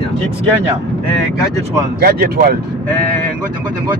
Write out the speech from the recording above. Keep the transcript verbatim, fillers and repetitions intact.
Kicks Kenya. Eh, Gadget World. Gadget World. Eh, ngoja ngoja ngoja.